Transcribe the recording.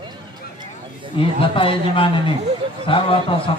ఈ జత యజమానిని శాల్వాతో.